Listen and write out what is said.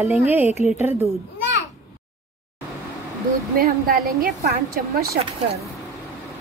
डालेंगे 1 लीटर दूध। दूध में हम डालेंगे 5 चम्मच शक्कर।